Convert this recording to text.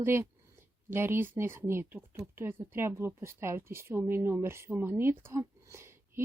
Для різних ниток. Тобто, як треба було поставити сьомий номер, сьома нитка, і